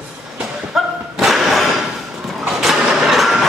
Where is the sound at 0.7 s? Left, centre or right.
Centre.